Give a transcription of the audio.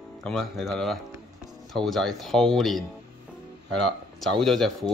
咁咧，你睇到啦，兔仔兔年係啦，走咗隻虎。